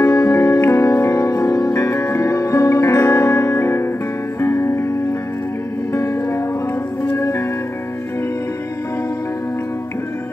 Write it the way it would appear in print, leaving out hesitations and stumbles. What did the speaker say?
(no speech)